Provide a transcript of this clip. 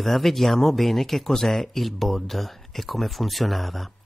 Vediamo bene che cos'è il baud e come funzionava.